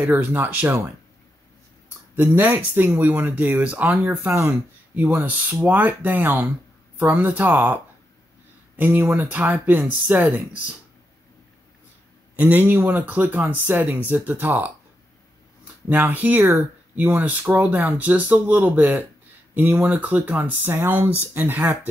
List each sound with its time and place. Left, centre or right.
0.1 s speech: right
2.1 s speech: right
12.4 s speech: right